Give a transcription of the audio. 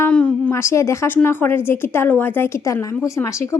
মাসে দেখাশোনা করে যে কিতা লওয়া যায় কিতা না। আমি কইছি মাসিকে।